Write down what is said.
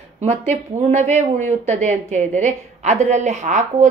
ಮತ್ತು ಪೂರ್ಣವೇ ಉಳಿಯುತ್ತದೆ ಅಂತ ಹೇಳಿದರೆ ಅದರಲ್ಲಿ ಹಾಕುವ.